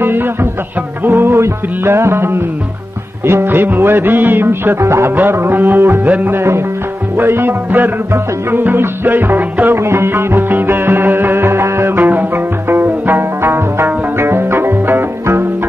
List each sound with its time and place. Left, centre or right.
0.0 s music: right